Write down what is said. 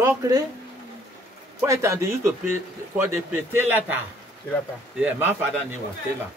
Lockery, for it, they used to pay for the pay Taylor. Taylor. Yeah, my father name was Taylor.